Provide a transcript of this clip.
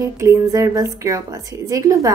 Cleanser বা scrub আছে যেগুলো।